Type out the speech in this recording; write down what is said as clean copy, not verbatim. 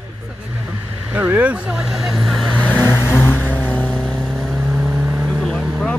There he is. There's a land crab.